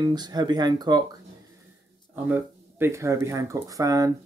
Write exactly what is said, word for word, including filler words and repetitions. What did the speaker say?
Herbie Hancock. I'm a big Herbie Hancock fan.